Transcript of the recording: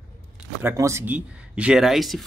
Para conseguir gerar esse